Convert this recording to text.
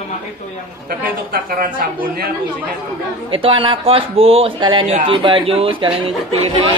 Tapi untuk takaran sabunnya fungsinya Itu anak kos, Bu, sekalian nyuci baju, sekalian nyuci piring.